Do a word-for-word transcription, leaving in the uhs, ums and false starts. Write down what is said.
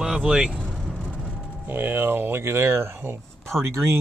Lovely. Well, look at there. Old Purdy Green.